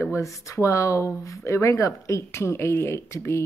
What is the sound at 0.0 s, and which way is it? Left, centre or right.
Speech, left.